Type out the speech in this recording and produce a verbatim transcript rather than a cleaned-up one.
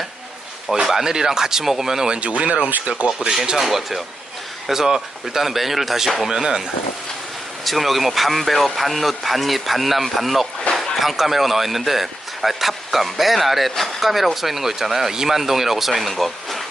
어, 이 마늘이랑 같이 먹으면 왠지 우리나라 음식 될 것 같고 되게 괜찮은 것 같아요. 그래서 일단은 메뉴를 다시 보면은 지금 여기 뭐 반베어, 반룻, 반닛, 반남, 반럭, 반깜이라고 나와 있는데, 아, 탑감, 맨 아래 탑감이라고 써 있는 거 있잖아요. 이만동이라고 써 있는 거.